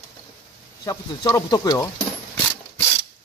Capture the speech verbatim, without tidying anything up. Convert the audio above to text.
샤프트 쩔어 붙었고요.